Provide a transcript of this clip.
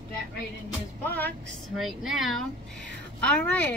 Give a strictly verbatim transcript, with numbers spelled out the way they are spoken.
That right in his box right now. All right.